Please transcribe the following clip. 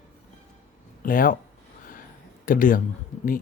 แล้วกระเดื่องนี้